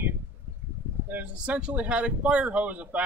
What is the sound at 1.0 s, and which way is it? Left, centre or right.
Speech, right.